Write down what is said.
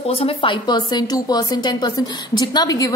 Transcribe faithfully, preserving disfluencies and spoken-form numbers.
Suppose हमें five percent, two percent, ten percent जितना भी गिवन।